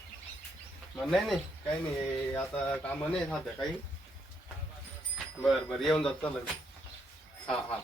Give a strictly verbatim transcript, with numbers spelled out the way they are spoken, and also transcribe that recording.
मग नाही नाही काही नाही, आता कामं नाही सध्या काही. बरं बरं, येऊन जात, चला. हा हा.